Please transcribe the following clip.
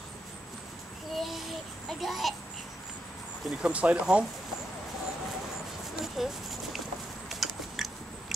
Yay, I got it. Can you come slide it home? Mm-hmm.